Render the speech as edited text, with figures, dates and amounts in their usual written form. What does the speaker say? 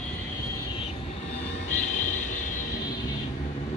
(no speech)